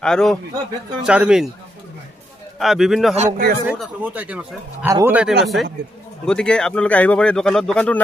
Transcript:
আৰু চাওমিন, বিভিন্ন সামগ্ৰী আছে, বহুত আইটেম আছে। গতিকে আপোনালোকে আহিব পাৰে দোকানত। দোকানটোৰ।